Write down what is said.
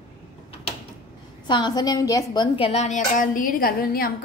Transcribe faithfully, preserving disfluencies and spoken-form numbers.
So हांगासर न्ही आमी गॅस बंद केला आनी हाका लीड घालून न्ही आमकां.